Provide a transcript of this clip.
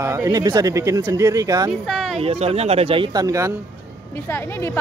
Ini bisa dibikin sendiri kan? Bisa. Iya, soalnya nggak ada jahitan kan? Bisa, ini.